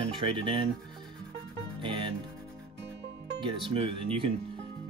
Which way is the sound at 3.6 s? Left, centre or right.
Right.